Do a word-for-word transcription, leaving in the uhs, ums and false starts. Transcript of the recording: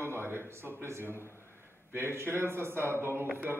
Onoare să-l prezint pe excelența sa, domnul.